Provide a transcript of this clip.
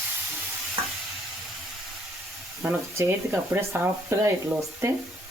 మనకు చేతికి అప్పుడే సాఫ్ట్గా ఇట్లా వస్తే.